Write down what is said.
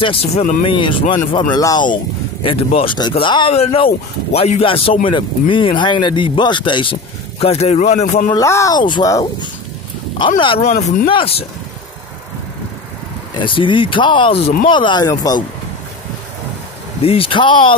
Sex offender men's running from the law at the bus station. Because I already know why you got so many men hanging at these bus stations. Because they running from the laws, folks. I'm not running from nothing. And see, these cars is a mother out here, folks. These cars.